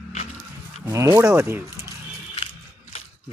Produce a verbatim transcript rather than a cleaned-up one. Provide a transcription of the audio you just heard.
మూడవది.